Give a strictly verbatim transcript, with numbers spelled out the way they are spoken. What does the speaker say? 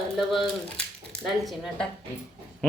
लवंग, दालचिनी टाकते.